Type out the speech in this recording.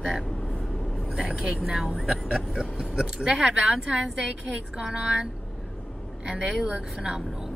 That cake now. They had Valentine's Day cakes going on, and they look phenomenal.